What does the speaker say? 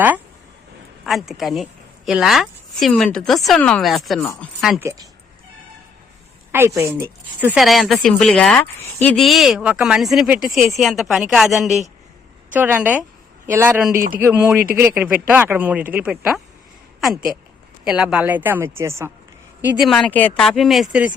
అందుకని ఇలా సిమెంట్తో సున్నం వేస్తున్నాం, అంతే అయిపోయింది. చూసారా ఎంత సింపుల్గా. ఇది ఒక మనిషిని పెట్టి చేసే అంత పని కాదండి. చూడండి, ఇలా 2 ఇటుకలు 3 ఇటుకలు ఇక్కడ పెట్టాం, అక్కడ 3 ఇటుకలు పెట్టాం, అంతే. ఇలా బల్ల అయితే అమర్చేసాం. ఇది మనకి తాపీ మేస్త్రి.